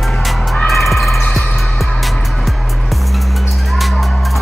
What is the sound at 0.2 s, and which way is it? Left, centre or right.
Music, centre.